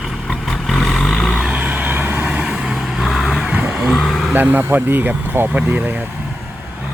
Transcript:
ดันมาพอดีกับขอบพอดีเลยครับ